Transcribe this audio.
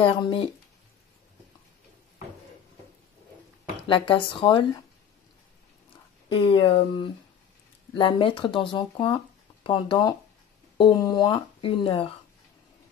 Fermer la casserole et la mettre dans un coin pendant au moins une heure.